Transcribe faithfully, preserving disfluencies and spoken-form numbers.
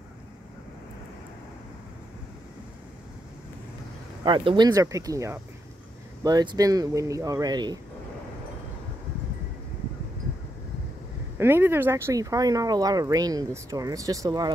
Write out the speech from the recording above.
Alright, the winds are picking up, but it's been windy already. And maybe there's actually probably not a lot of rain in this storm. It's just a lot of